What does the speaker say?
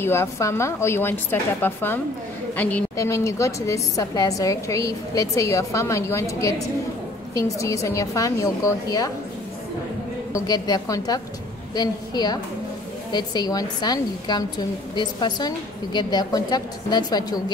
You are a farmer or you want to start up a farm, and then when you go to this suppliers directory, let's say you're a farmer and you want to get things to use on your farm, you'll go here, you'll get their contact. Then here, let's say you want sand, you come to this person, you get their contact. That's what you'll get.